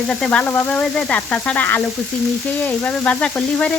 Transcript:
যাতে ভালোভাবে হয়ে যায়। তাছাড়া আলু কুচি মিশিয়ে এইভাবে ভাজা করলেই পারে।